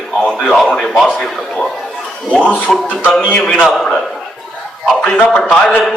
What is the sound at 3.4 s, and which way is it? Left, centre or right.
Speech, centre.